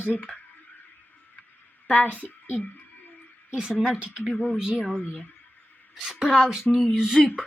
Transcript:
Зип. Персі і Subnautica Below Zero є. Справжній зип.